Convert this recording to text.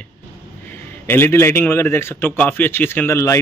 LED lighting वगैरह देख सकते हो, काफ़ी अच्छी इसके अंदर लाइट।